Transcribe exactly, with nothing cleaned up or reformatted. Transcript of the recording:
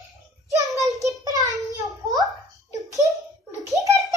जंगल के प्राणियों को दुखी दुखी करते।